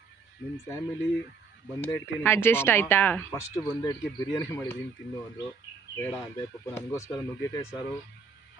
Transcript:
ನಿಮ್ಮ family ಬಂದೇಟ್ಗೆ adjust ಆಯ್ತಾ? First ಬಂದೇಟ್ಗೆ biryani ಮಾಡಿದ್ದೀನಿ ತಿನ್ನು ಅಂದರು. ಬೇಡ ಅಂದೆ. ಪಾಪ ನನಗೋಸ್ಕರ ನುಗ್ಗೆಕಾಯಿ ಸಾರು.